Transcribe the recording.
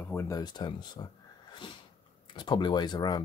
Windows 10, so there's probably ways around.